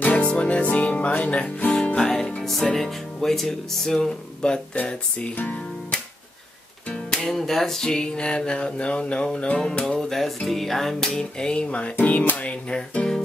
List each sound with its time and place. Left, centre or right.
0.0 s music: left
0.3 s speech: centre
1.9 s music: centre
2.4 s speech: centre
7.1 s music: centre
9.8 s music: centre